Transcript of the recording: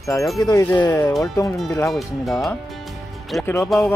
자, 여기도 이제 월동 준비를 하고 있습니다. 이렇게 러바오가